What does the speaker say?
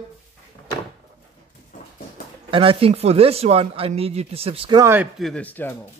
And I think for this one, I need you to subscribe to this channel.